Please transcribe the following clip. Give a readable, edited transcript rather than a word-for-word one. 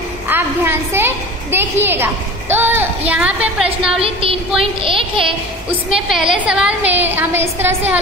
आप ध्यान से देखिएगा। तो यहाँ पे प्रश्नावली 3.1 है, उसमें पहले सवाल में हम इस तरह से हल।